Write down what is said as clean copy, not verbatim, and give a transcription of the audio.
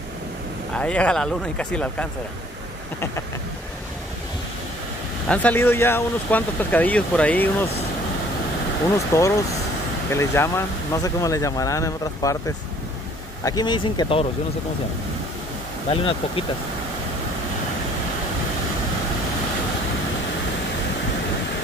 Ahí llega la luna y casi la alcanza. Han salido ya unos cuantos pescadillos por ahí, unos toros que les llaman, no sé cómo les llamarán en otras partes. Aquí me dicen que toros, yo no sé cómo se llaman. Dale unas poquitas.